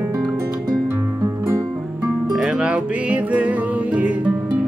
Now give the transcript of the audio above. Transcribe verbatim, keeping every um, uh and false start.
And I'll be there, yeah.